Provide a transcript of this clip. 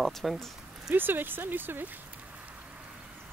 Want Nu is ze weg, hè? Nu is ze weg.